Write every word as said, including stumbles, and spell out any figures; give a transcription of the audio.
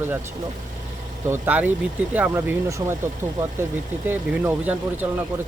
যাচ্ছিল। তো তারই ভিত্তিতে আমরা বিভিন্ন সময় তথ্য উপাত্তের ভিত্তিতে বিভিন্ন অভিযান পরিচালনা করে।